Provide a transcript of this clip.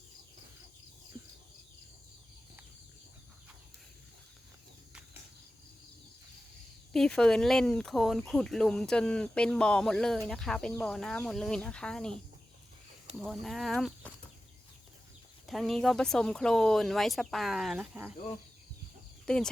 พี่เฟิร์นเล่นโคลนขุดหลุมจนเป็นบ่อหมดเลยนะคะ เป็นบ่อน้ำหมดเลยนะคะนี่ บ่อน้ำทางนี้ก็ผสมโคลนไว้สปานะคะ ตื่น